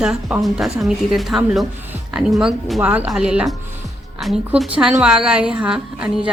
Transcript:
पाऊण तास आम्ही तिथे थांबलो आणि मग वाघ आलेला आणि खूप छान वाघ आहे हा. आणि.